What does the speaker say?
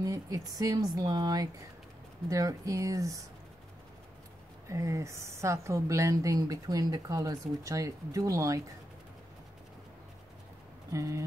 It seems like there is a subtle blending between the colors, which I do like. And